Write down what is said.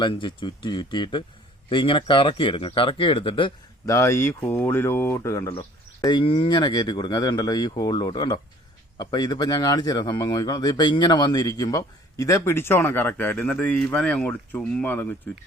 5 ചുറ്റി ചുറ്റിയിട്ട് ഇങ്ങനെ കറക്കി എടുക്കുക. കറക്കി എടുത്തിട്ട് ദാ ഈ ഹോളിലോട്ട് കണ്ടല്ലോ, ഇങ്ങനെ കയറ്റി കൊടുക്കുക. അത് കണ്ടല്ലോ, ഈ ഹോളിലോട്ട് കണ്ടോ. അപ്പം ഇതിപ്പോൾ ഞാൻ കാണിച്ചു തരാം സംഭവം നോക്കിക്കോണം. ഇതിപ്പോൾ ഇങ്ങനെ വന്നിരിക്കുമ്പം ഇതേ പിടിച്ചോണം കറക്റ്റായിട്ട്. എന്നിട്ട് ഇവനെ അങ്ങോട്ട് ചുമ്മാ അതങ്ങ് ചുറ്റി.